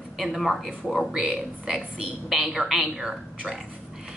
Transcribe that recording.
In the market for a red, sexy, banger, anger dress.